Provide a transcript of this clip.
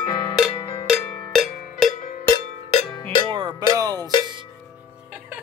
More bells.